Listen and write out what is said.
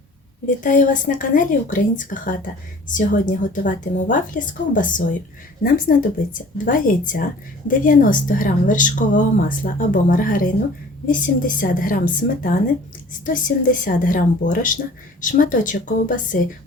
Вітаю вас на каналі Українська хата. Сьогодні готуватиму вафлі з ковбасою. Нам знадобиться 2 яйця, 90 г вершкового масла або маргарину, 80 г сметани, 170 г борошна, шматочок ковбаси.